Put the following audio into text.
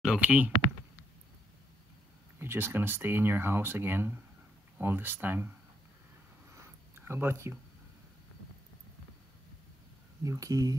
Loki, you're just gonna stay in your house again all this time. How about you? Loki.